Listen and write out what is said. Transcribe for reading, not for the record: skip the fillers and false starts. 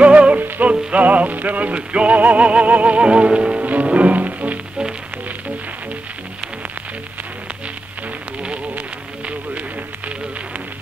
Что завтра ждет.